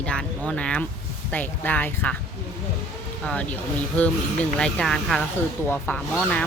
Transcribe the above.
ดันหม้อน้ำแตกได้ค่ะ เดี๋ยวมีเพิ่มอีกหนึ่งรายการค่ะ ก็คือตัวฝาหม้อน้ำ